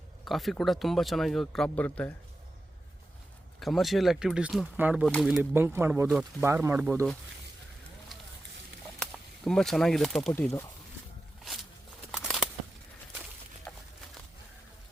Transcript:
Coffee ಕೂಡ ತುಂಬ ಚೆನ್ನಾಗಿ ಕ್ರಾಪ್ ಬರುತ್ತೆ. ಕಮರ್ಷಿಯಲ್ ಆ್ಯಕ್ಟಿವಿಟೀಸ್ನು ಮಾಡ್ಬೋದು ನೀವು ಇಲ್ಲಿ. ಬಂಕ್ ಮಾಡ್ಬೋದು ಅಥವಾ ಬಾರ್ ಮಾಡ್ಬೋದು. ತುಂಬ ಚೆನ್ನಾಗಿದೆ ಪ್ರಾಪರ್ಟಿ ಇದು.